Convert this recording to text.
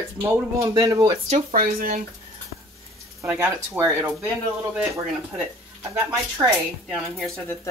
It's moldable and bendable. It's still frozen, but I got it to where it'll bend a little bit. We're gonna put it, I've got my tray down in here so that